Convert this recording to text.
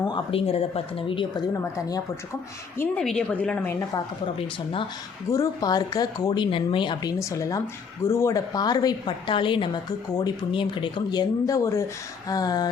அப்படிங்கிறத பற்றின வீடியோ பதிவு நம்ம தனியாக போட்டிருக்கோம். இந்த வீடியோ பதிவில் நம்ம என்ன பார்க்க போகிறோம் அப்படின்னு சொன்னால், குரு பார்க்க கோடி நன்மை அப்படின்னு சொல்லலாம். குருவோட பார்வை பட்டாலே நமக்கு கோடி புண்ணியம் கிடைக்கும். எந்த ஒரு